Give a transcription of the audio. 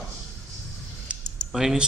Ini.